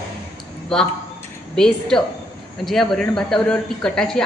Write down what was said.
वा, बेस्ट. म्हणजे या वरण भाताबरोबर ती कटाची.